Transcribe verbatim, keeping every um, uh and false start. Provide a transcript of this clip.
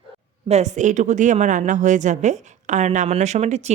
ব্যাস, এইটুকু দিয়ে আমার রান্না হয়ে যাবে। আর নামানোর সময় একটু।